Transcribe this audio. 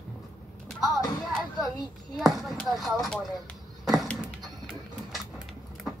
Oh, he has the reach. He has like the teleporter.